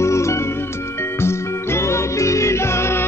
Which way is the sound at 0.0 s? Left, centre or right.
Left.